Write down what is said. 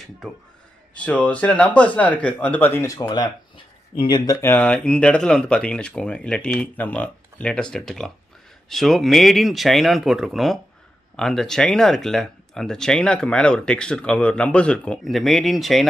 2. So சில நம்பர்ஸ்லாம் இருக்குது வந்து பார்த்தீங்கன்னு வச்சுக்கோங்களேன். இங்கே இந்த இடத்துல வந்து பார்த்தீங்கன்னு வச்சுக்கோங்க, இல்லாட்டி நம்ம லேட்டஸ்ட் எடுத்துக்கலாம். So made in சைனான்னு போட்டிருக்கணும். அந்த சைனா இருக்குல்ல, அந்த சைனாக்கு மேலே ஒரு டெக்ஸ்ட் இருக்கும், ஒரு நம்பர்ஸ் இருக்கும். இந்த மேட் இன் சைனா.